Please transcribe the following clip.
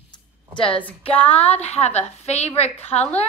Does God have a favorite color?